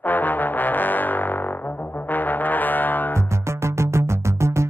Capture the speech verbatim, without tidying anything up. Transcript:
(no speech)